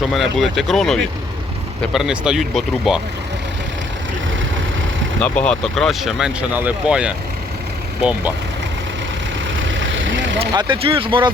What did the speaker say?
У мене були текронові, тепер не стають, бо труба. Набагато краще, менше налипає. Бомба. А ти чуєш, мороз?